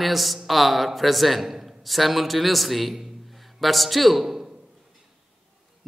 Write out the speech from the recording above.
Are present simultaneously, but still